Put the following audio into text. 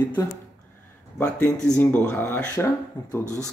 Batentes em borracha em todos os